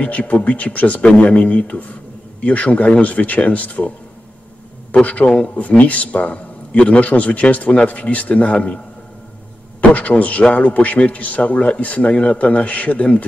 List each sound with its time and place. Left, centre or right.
0.0 s a man's voice: left
5.0 s a man's voice: left
9.8 s a man's voice: left